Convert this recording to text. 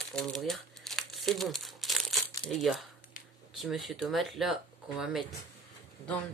Pour l'ouvrir. C'est bon, les gars. Petit monsieur tomate là qu'on va mettre dans le